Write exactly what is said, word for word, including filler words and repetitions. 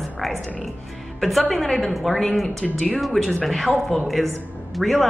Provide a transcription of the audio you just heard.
Surprise to me. But something that I've been learning to do, which has been helpful, is realizing